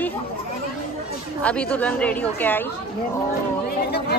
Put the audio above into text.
अभी दुल्हन रेडी होके आई। और।